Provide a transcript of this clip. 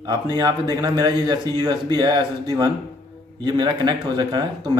आपने यहाँ पे देखना मेरा ये जैसे USB है SSD 1, ये मेरा कनेक्ट हो रखा है। तो।